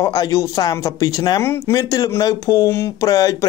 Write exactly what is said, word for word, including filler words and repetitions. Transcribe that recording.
អាយុសាមសិបពីរឆ្នាំ មានទីលំនៅភូមិព្រែក